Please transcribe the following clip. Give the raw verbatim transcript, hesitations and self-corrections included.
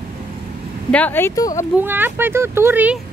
Da, itu bunga apa itu? Turi.